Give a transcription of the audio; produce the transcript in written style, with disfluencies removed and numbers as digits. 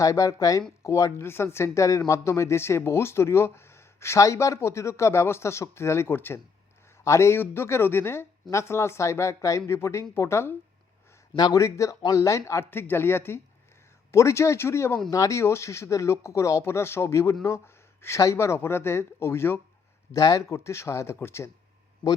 Cyber crime coordination সেন্টারের মাধ্যমে দেশে বহুস্তরীয় সাইবার প্রতিরক্ষা ব্যবস্থা শক্তিশালী করছেন। আর এই উদ্যোগের অধীনে National Cyber Crime Reporting Portal নাগরিকদের অনলাইন আর্থিক জালিয়াতি, পরিচয় চুরি এবং নারী ও শিশুদের লক্ষ্য করে অপরাধ সহ বিভিন্ন সাইবার অপরাধের অভিযোগ দায়ের করতে সহায়তা করছেন।